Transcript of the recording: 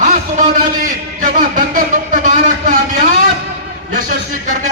हा सुभान अली जेव्हा दंगलमुक्त महाराष्ट्र अभियान यशस्वी करण्या.